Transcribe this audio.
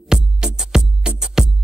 (no speech)